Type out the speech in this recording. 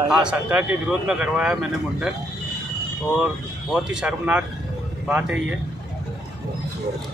हाँ, सरकार के विरोध में करवाया मैंने मुंडन और बहुत ही शर्मनाक बात है ये।